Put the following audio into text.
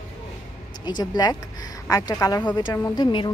এই যে ব্ল্যাক, আর একটা কালার হবে এটার মধ্যে মেরুন।